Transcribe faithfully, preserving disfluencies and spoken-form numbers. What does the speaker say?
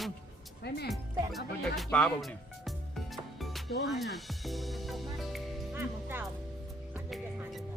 ไปแม่ เอาไป ไม่ใช่กินปลาเปล่าเนี่ย โจ้มันน่ะ มาของเจ้า มันจะจะหัน